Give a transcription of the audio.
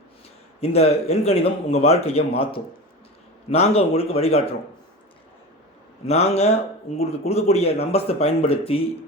இந்த எண்கணிதம் உங்கள் வாழ்க்கையை மாற்றும். நாங்கள் உங்களுக்கு வழிகாட்டுறோம். நாங்கள் உங்களுக்கு கொடுக்கக்கூடிய நம்பர்ஸை பயன்படுத்தி.